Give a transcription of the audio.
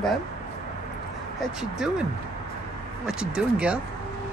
Bam. What you doing? What you doing, girl?